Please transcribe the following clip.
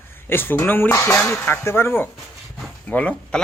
এই শুকনো মুড়ি খেয়ে আমি থাকতে পারবো বলো? তাহলে।